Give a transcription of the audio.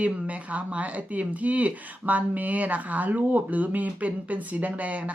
มไหมคะไม้ไอติมที่มันมีนะคะรูปหรือมีเป็นสีแดงๆนะ